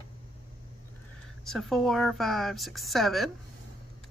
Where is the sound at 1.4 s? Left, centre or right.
Centre.